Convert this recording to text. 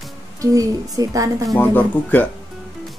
Disita ning tengah. Motorku gak.